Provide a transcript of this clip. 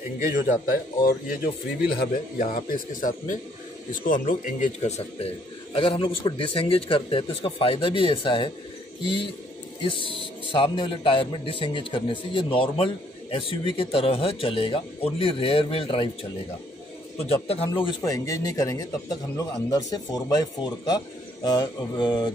Engage हो जाता है और ये जो free wheel hub है यहाँ पे इसके साथ में इसको हम लोग एंगेज कर सकते हैं। अगर हम लोग उसको डिसएंगेज करते हैं तो इसका फ़ायदा भी ऐसा है कि इस सामने वाले टायर में डिसएंगेज करने से ये नॉर्मल SUV के तरह चलेगा, only rear wheel drive चलेगा। तो जब तक हम लोग इसको एंगेज नहीं करेंगे तब तक हम लोग अंदर से 4x4 का।